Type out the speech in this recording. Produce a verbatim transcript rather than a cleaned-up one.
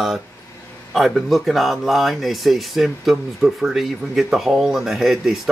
Uh, I've been looking online. They say symptoms before they even get the hole in the head. They start.